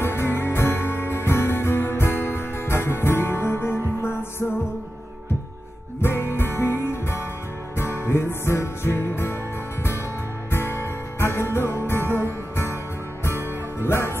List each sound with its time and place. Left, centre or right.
0.0 s music: left
5.9 s music: left
10.5 s music: left